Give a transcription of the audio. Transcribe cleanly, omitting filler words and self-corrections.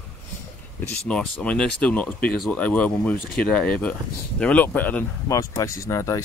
They're just nice. I mean, they're still not as big as what they were when we was a kid out here, but they're a lot better than most places nowadays.